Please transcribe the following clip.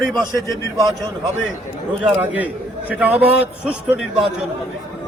মাসে যে নির্বাচন হবে রোজার আগে, সেটা অবাধ সুষ্ঠু নির্বাচন হবে।